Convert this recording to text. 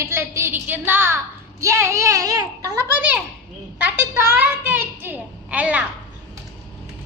വീട്ടിലെത്തിയിരിക്കുന്ന. ഏ ഏ ഏ കള്ളപ്പനെ തട്ടിത്തോളെ കയറ്റി എല്ലാം.